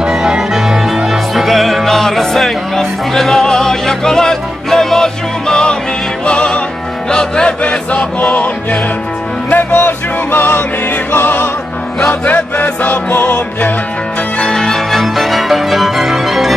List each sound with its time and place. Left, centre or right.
0.0 s music: centre; by 7.7 s left
9.5 s music: left
12.6 s music: left
14.4 s music: centre